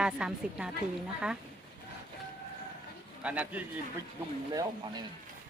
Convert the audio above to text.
30 นาทีนะคะ กันนะที่ไปดุงแล้วมาเนี่ย